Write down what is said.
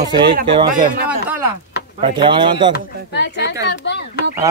No sé, ¿qué van a hacer? ¿Para qué la van a levantar? Para echar carbón.